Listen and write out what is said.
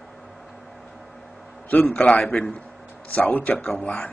ซึ่งกลายเป็นเสาจักรวาล